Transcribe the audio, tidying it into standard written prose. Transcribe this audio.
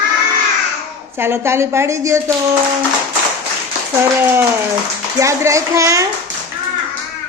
ચાલો, તાલી પાડી દો તો. સરસ, યાદ રાખ્યા?